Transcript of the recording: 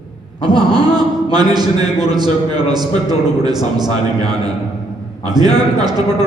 അപ്പൊ ആ മനുഷ്യനെ കുറിച്ചൊക്കെ റെസ്പെക്റ്റോടു കൂടി സംസാരിക്കാൻ അധികം കഷ്ടപ്പെട്ട്.